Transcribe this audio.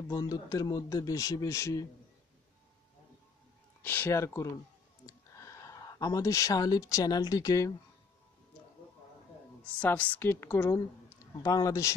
বন্ধুত্বের মধ্যে বেশি বেশি শেয়ার করুন। আমাদের শাহ আলিফ চ্যানেলটিকে সাবস্ক্রাইব করুন। বাংলাদেশের।